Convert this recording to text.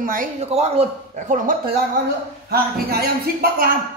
Máy cho các bác luôn, để không là mất thời gian các bác nữa. Hàng thì nhà em ship Bắc Nam.